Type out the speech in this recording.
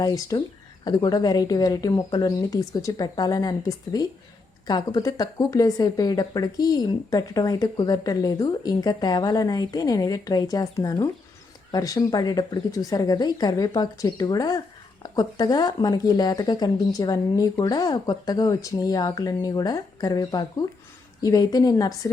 ఇష్టం. అది కూడా వెరైటీ వెరైటీ మొక్కలు అన్నీ తీసుకొచ్చి పెట్టాలని అనిపిస్తుంది. కాకపోతే తక్కువ ప్లేస్ అయిపోయేటప్పటికి పెట్టడం అయితే కుదరటం లేదు. ఇంకా తేవాలని అయితే నేనైతే ట్రై చేస్తున్నాను. వర్షం పడేటప్పటికి చూసారు కదా, ఈ కరివేపాకు చెట్టు కూడా కొత్తగా మనకి లేతగా కనిపించేవన్నీ కూడా కొత్తగా వచ్చినాయి ఆకులన్నీ కూడా కరివేపాకు. ఇవైతే నేను నర్సరీ.